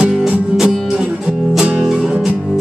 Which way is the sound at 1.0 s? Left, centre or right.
Centre.